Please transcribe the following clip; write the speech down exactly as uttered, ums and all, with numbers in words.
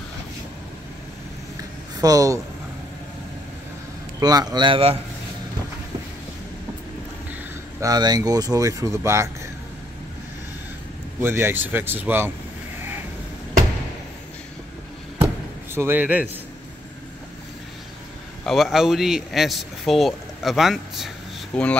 Full black leather. That then goes all the way through the back with the Isofix as well. So there it is. Our Audi S four Avant going live.